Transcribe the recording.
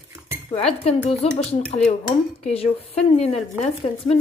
وعاد كندوزو باش نقليوهم، كيجيو فنين البنات. كنتمنى.